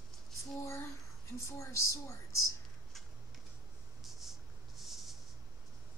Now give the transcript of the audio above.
Four and Four of Swords.